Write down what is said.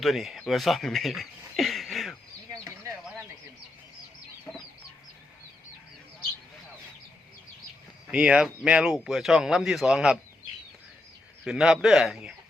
ตัวนี้เปิดซ่องนี่ นี่ครับ แม่ลูกเปิดช่องลำที่สองครับ ขึ้นนะครับเด้อ